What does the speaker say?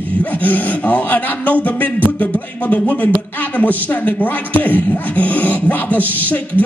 Oh, and I know the men put the blame on the women, but Adam was standing right there while the